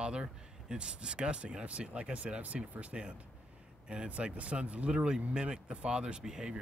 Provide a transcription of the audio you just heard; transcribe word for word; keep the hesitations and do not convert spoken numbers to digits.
It's disgusting. And I've seen, like I said, I've seen it firsthand. And it's like the sons literally mimic the father's behavior.